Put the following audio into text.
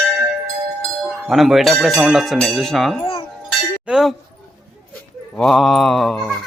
మనం పోయేటప్పుడే సౌండ్ వస్తున్నాయి చూసినావా? వావ్.